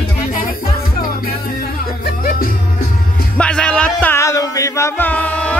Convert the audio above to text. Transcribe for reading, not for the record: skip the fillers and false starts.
Mas ela tá no Viva Voz.